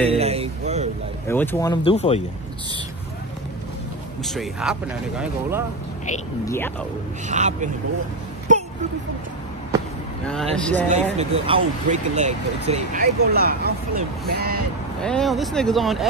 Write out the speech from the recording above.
Like, word, like. Hey, what you want him to do for you? We straight hopping that nigga, I ain't gonna lie. Hey, yo. Hopping, bro. Boom, Nah, life, nigga. I will break a leg, bro, today. I ain't gonna lie, I'm feeling bad. Damn, this nigga's on.